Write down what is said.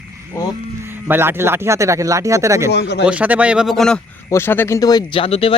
ও ভাই, লাঠি লাঠি হাতে রাখেন, লাঠি হাতে রাখেন। ওর সাথে ভাই এভাবে কোনো, ওর সাথে কিন্তু ওই জাদুতে ভাই।